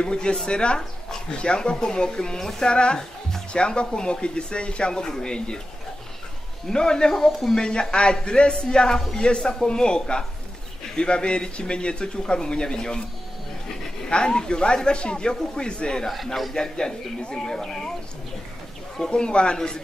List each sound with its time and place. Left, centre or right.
0.0 s speech: left
6.7 s speech: centre
14.1 s speech: left
19.0 s speech: left